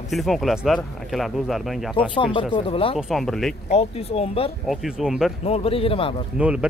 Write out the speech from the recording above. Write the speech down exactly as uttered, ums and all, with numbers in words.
Telefon qilasizlar, akalarni o'zlari bilan gaplashib to'qson bir kodi bilan. to'qson birlik olti yuz o'n bir olti yuz o'n bir nol bir yigirma bir. nol bir.